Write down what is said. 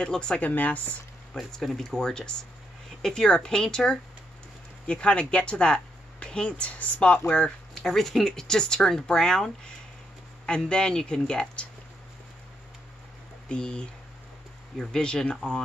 It looks like a mess, but it's going to be gorgeous. If you're a painter, you kind of get to that paint spot where everything just turned brown, and then you can get your vision on.